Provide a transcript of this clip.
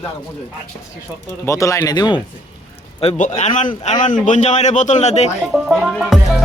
বোতল আইনে দিমু। ওই আরমান, আরমান বোন জামাইরে বোতলটা দে।